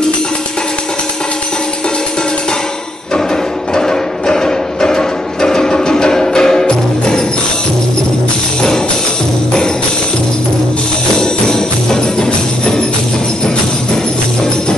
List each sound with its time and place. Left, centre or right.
3.7 s music: left
11.1 s music: left